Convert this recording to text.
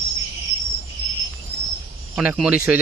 অনেক মরিচ হয়ে।